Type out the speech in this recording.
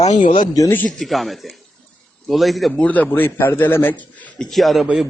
Yan yola dönüş istikameti. Dolayısıyla burada burayı perdelemek, iki arabayı